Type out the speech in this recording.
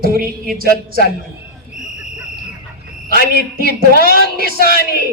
थोडी इज्जत चालली आणि ती 2 दिसांनी.